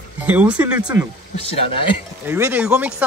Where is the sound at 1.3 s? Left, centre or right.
Centre.